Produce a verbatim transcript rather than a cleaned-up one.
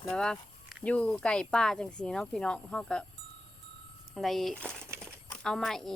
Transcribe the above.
แบบว่าอยู่ใกล้ป่าจังซี่เนาะพี่น้องเฮาก็ได้ เอาไม้.